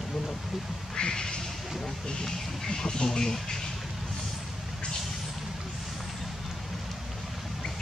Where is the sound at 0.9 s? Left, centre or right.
Left.